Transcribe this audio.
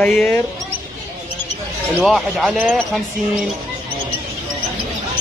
غير الواحد على 50.